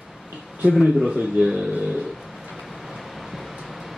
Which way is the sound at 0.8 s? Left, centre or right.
Centre.